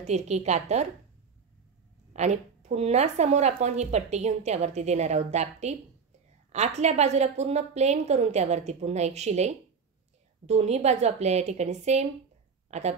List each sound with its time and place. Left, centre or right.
0.0 s speech: right
2.1 s speech: right